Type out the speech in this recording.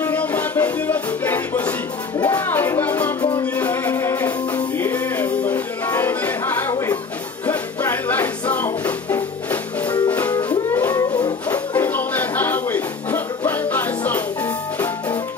You know my baby loves her daddy, but she wild about my Pontiac. Yeah, we gonna get up on that highway, cut the bright lights on. Woo, cruising on that highway, cut the bright lights on.